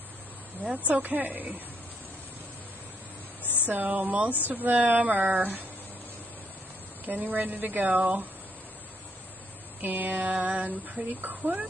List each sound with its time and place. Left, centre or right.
0.7 s speech: right
3.6 s speech: right
7.1 s speech: right
9.8 s speech: right